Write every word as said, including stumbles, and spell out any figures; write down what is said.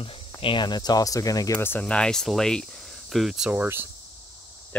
And it's also gonna give us a nice late food source.